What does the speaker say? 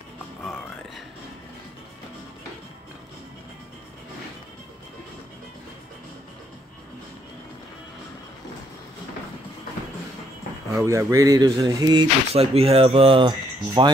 All right. All right, we got radiators in a heap. Looks like we have vinyl.